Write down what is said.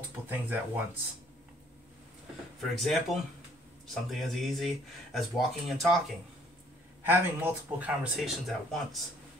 Multiple things at once. For example, something as easy as walking and talking, having multiple conversations at once.